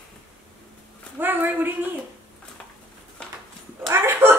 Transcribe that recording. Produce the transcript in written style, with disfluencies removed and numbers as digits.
What do you need? I don't know.